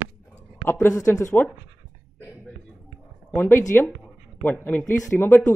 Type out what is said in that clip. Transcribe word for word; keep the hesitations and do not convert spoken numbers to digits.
Up resistance is what? one by G M one. I mean, please remember to